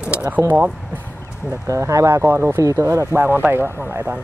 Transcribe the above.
Gọi là không móm. Được hai ba con rô phi cỡ được ba ngón tay các bạn, còn lại toàn.